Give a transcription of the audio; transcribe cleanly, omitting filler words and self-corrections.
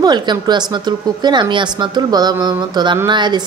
Welcome to Asmatul cooking. আমি আসমাতুল, বরাবর মতো রান্না।